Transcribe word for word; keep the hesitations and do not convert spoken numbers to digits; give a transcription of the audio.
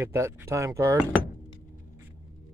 Get that time card.